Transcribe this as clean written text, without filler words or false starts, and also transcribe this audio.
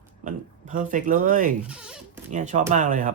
มัน perfect เลย เนี่ยชอบมากเลยครับ